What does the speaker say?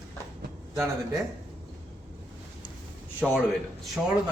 ഇതാണ് ഇതിന്റെ ഷോൾ വരുന്നത്. ഷോൾ.